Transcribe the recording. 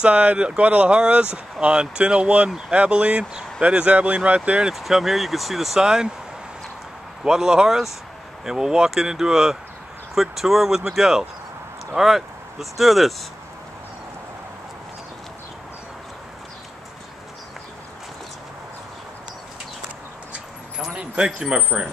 Inside Guadalajara's on 1001 Abilene. That is Abilene right there, and if you come here you can see the sign, Guadalajara's, and we'll walk in and do a quick tour with Miguel. All right, let's do this. Coming in. Thank you, my friend.